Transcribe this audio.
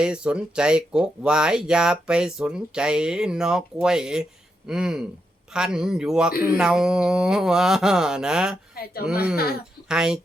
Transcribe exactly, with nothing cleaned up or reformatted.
สนใจกกหวายอย่าไปสนใจนอกล้วย อืม พันหยวกเนา นะ ให้เจ้ามา อืมให้